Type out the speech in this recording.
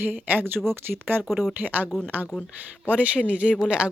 এক যুবক চিৎকার করে ওঠে, আগুন, আগুন। পরে সে নিজেই বলে।